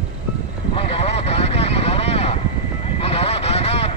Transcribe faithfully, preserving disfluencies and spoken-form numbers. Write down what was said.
Menggala berangkat, Menggala. Menggala berangkat.